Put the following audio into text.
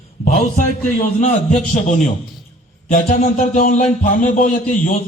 भाऊसाहेब ते योजना अध्यक्ष बन्यो. त्याच्यानंतर ते ऑनलाईन फार्मे बो ते योजना.